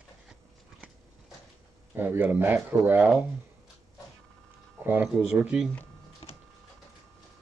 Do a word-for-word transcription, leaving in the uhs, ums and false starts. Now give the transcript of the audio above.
All right, we got a Matt Corral, Chronicles rookie.